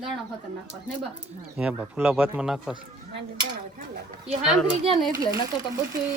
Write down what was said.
દાણા હોતા નાખવા ને બા. હે બા, ફુલા ભાતમાં નાખો છો? એ હાંભળી ગયા ને એટલે, નકર તો બધું.